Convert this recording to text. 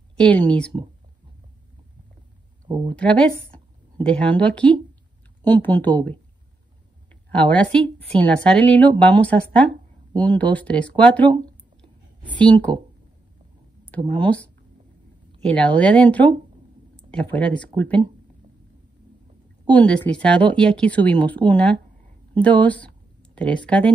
El mismo. Otra vez, dejando aquí un punto V. Ahora sí, sin lazar el hilo, vamos hasta 1, 2, 3, 4, 5. Tomamos el lado de adentro, de afuera, disculpen, un deslizado y aquí subimos 1, 2, 3 cadenitas.